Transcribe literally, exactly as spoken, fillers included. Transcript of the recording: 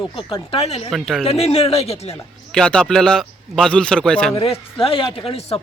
लोक कंटाळलेले आहेत. कंटाळलेले. त्यांनी निर्णय घेतलेला आहे. की आता आपल्याला बाजूला सरकवायचं आहे. काँग्रेसला या ठिकाणी.